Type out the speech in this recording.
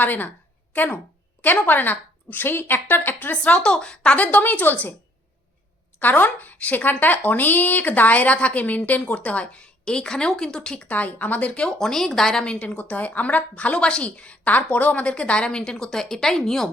পারে না। কেন? কেন পারে না? সেই অ্যাক্টর অ্যাক্ট্রেসরাও তো তাদের দমেই চলছে। কারণ সেখানটায় অনেক দায়রা থাকে, মেনটেন করতে হয়। এইখানেও কিন্তু ঠিক তাই, আমাদেরকেও অনেক দায়রা মেনটেন করতে হয়। আমরা ভালোবাসি, তারপরেও আমাদেরকে দায়রা মেনটেন করতে হয়, এটাই নিয়ম।